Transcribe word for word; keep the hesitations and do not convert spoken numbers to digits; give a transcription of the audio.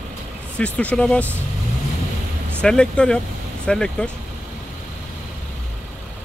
Sis tuşuna bas. Selektör yap. Selektör.